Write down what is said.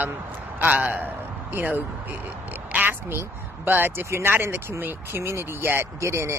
Ask me. But if you're not in the community yet, get in it.